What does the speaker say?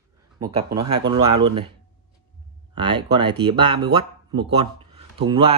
Một cặp của nó hai con loa luôn này. Đấy, con này thì 30W một con. Thùng loa.